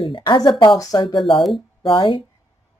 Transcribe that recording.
As above, so below, right?